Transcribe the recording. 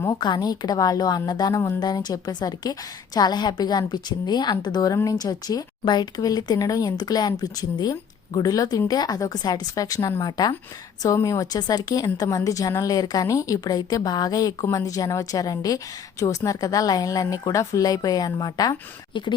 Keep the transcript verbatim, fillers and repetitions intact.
కానీ ఇక్కడ వాళ్ళు అన్నదానం ఉందని చెప్పేసరికి చాలా హ్యాపీగా అనిపించింది. అంత దూరం నుంచి వచ్చి బయటికి వెళ్ళి తినడం ఎందుకులే అనిపించింది. గుడిలో తింటే అదొక సాటిస్ఫాక్షన్ అనమాట. సో మేము వచ్చేసరికి ఎంతమంది జనం లేరు, కానీ ఇప్పుడైతే బాగా ఎక్కువ మంది జనం వచ్చారండి. చూస్తున్నారు కదా, లైన్లన్నీ కూడా ఫుల్ అయిపోయాయి అనమాట. ఇక్కడ.